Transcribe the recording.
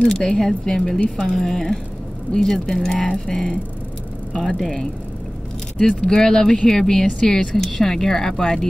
This day has been really fun. We just been laughing all day. This girl over here being serious because she's trying to get her Apple ID.